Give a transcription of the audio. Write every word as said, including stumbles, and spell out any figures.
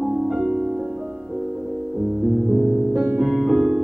(no speech)